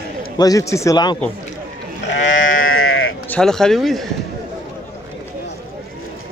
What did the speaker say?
الله يجيب تيسير، الله يعاونكم. شحال خاليوي؟